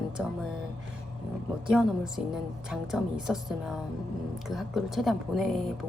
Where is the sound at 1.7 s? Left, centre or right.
Centre.